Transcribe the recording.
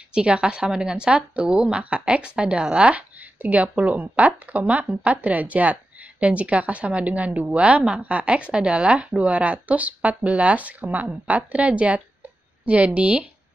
Jika K sama dengan 1, maka X adalah 34,4 derajat. Dan jika K sama dengan 2, maka X adalah 214,4 derajat. Jadi,